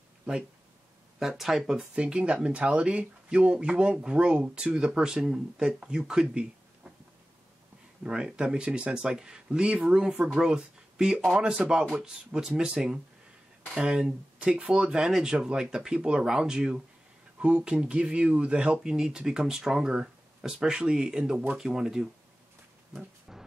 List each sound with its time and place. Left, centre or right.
1.2 s speech: centre
8.1 s speech: centre
21.5 s speech: centre